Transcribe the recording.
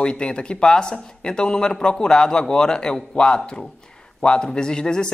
80 que passa, então o número procurado agora é o 4. 4 vezes 16.